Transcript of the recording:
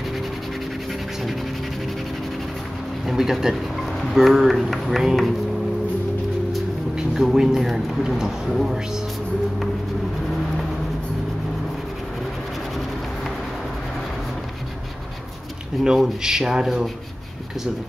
And we got that bird, the crane. We can go in there and put in the horse. I know in the shadow because of the